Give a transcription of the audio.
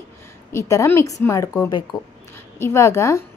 ಈ ಥರ ಮಿಕ್ಸ್ ಮಾಡ್ಕೋಬೇಕು. ಇವಾಗ.